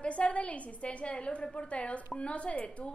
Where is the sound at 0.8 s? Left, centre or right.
Left.